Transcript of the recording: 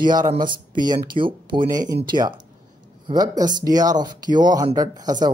GRMS PNQ, Pune, India. Web SDR of QO100 has a